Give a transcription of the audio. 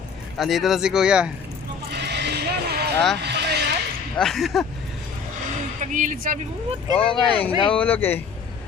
Andito na si Kuya. Ha? Tagilid sabi ko, what? Oo nga eh, nahulog eh.